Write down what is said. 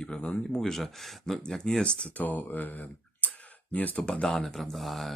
Prawda? No nie mówię, że no, jak nie jest to badane, prawda,